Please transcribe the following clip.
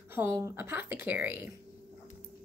Home Apothecary.